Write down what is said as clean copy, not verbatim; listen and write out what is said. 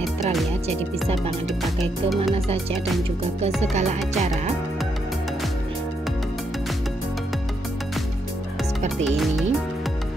Netral ya, jadi bisa banget dipakai kemana saja dan juga ke segala acara. Seperti ini.